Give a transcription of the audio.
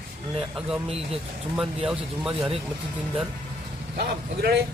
અને આગામી જે જુમ્માની આવશે, જુમ્માની હરેક મસ્જિદની અંદર.